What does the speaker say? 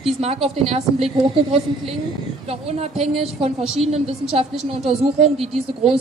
Dies mag auf den ersten Blick hochgegriffen klingen, doch unabhängig von verschiedenen wissenschaftlichen Untersuchungen, die diese